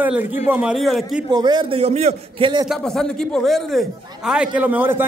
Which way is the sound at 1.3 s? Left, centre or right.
Centre.